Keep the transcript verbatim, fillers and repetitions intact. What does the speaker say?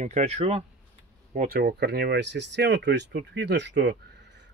Качу. Вот его корневая система. То есть тут видно, что